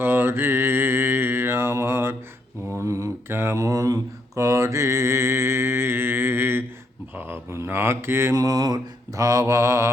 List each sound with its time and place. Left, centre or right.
0.0 s mantra: right
8.4 s mantra: right